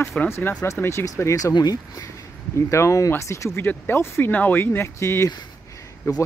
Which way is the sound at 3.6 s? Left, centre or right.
Left.